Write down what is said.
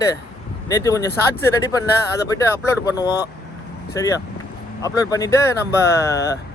நேற்று கொஞ்சம் shorts ready பண்ணேன், அதை போய்ட்டு அப்லோட் பண்ணுவோம். சரியா? அப்லோட் பண்ணிவிட்டு நம்ம.